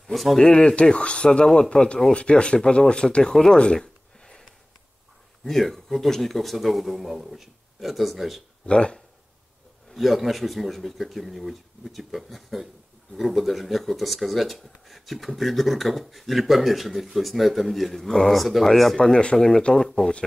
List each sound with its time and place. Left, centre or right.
0.0 s speech: centre
0.4 s speech: centre
8.6 s speech: centre
9.9 s speech: centre
18.9 s speech: centre